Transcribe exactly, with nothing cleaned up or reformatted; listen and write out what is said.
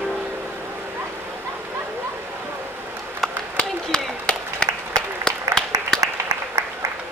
Thank you.